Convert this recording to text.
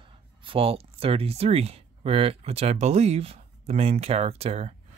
Vault 33, which I believe the main character